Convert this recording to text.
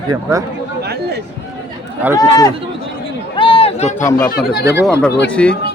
আমরা আরো কিছু তথ্য আমরা আপনাদের দেব। আমরা রয়েছি।